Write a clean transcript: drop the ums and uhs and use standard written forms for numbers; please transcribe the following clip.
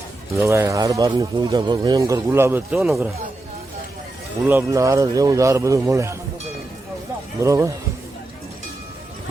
જો ભાઈ, હાર બારની સુવિધા ભયંકર. ગુલાબ જ છો નકરા, ગુલાબના હાર જ એવું જ હાર બધું મળે, બરોબર.